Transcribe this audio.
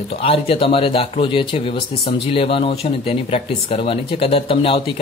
તો આ રીતે તમારે દાખલો જે છે વ્યવસ્થિત સમજી લેવાનો છે અને તેની પ્રેક્ટિસ કરવાની છે. કદાચ તમને આવતીકાલે.